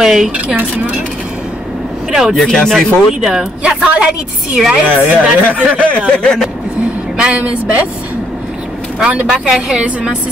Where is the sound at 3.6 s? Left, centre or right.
Right.